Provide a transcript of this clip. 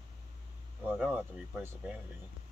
Look, I don't have to replace the vanity.